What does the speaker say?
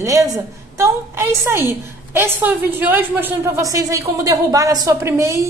Beleza? Então é isso aí. Esse foi o vídeo de hoje mostrando pra vocês aí como derrubar a sua primeira.